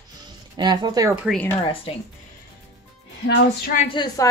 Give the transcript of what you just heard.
And I thought they were pretty interesting. And I was trying to decide